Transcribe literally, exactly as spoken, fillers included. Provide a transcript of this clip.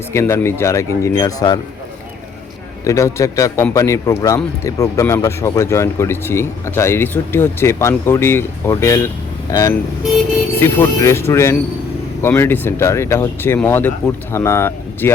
ইস্কেন্দার মির্জা, আর এক engineer sir. তো এটা হচ্ছে একটা কোম্পানির প্রোগ্রাম। তো এই প্রোগ্রামে আমরা সকলে জয়েন করেছি। আচ্ছা, এই রিসোর্টটি হচ্ছে পানকৌড়ি hotel and sea food restaurant community centre. এটা হচ্ছে মহাদেবপুর থানা, জিয়া।